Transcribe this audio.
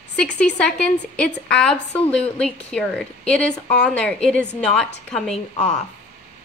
60 seconds, it's absolutely cured. It is on there. It is not coming off.